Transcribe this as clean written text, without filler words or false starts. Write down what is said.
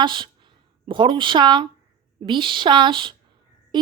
ভরসা, বিশ্বাস।